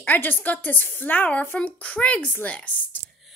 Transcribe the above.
I just got this flower from Craigslist.